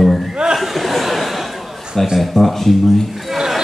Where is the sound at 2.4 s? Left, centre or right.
Right.